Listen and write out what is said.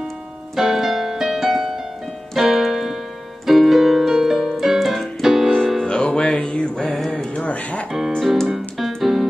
The way you wear your hat.